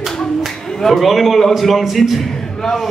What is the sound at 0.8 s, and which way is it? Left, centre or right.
Speech, centre.